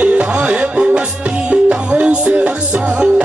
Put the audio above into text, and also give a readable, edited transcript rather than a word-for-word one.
आहे मस्ती ताऊस रक्सा।